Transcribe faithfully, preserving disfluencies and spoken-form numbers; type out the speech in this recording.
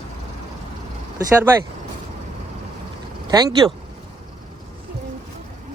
Tusharbhai, thank you.